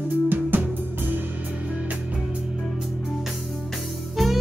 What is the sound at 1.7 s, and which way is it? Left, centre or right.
Music, right.